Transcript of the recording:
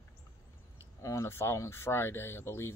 On the following Friday, I believe.